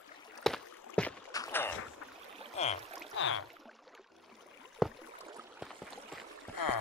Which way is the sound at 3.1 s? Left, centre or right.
Left.